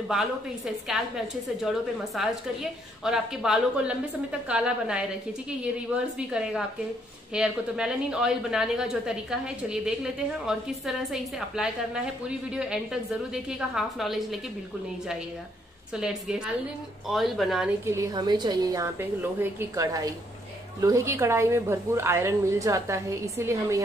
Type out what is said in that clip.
बालों पे इसे स्कैल्प में अच्छे से जड़ों पे मसाज करिए और आपके बालों को लंबे समय तक काला बनाए रखिए, ठीक है। ये रिवर्स भी करेगा आपके हेयर को। तो मेलानिन ऑयल बनाने का जो तरीका है चलिए देख लेते हैं और किस तरह से इसे अप्लाई करना है। पूरी वीडियो एंड तक जरूर देखिएगा, हाफ नॉलेज लेके बिल्कुल नहीं जाइएगा। So let's get. Melanin oil बनाने के लिए हमें चाहिए यहाँ पे लोहे की कढ़ाई। लोहे की कढ़ाई में भरपूर आयरन मिल जाता है, इसीलिए हमें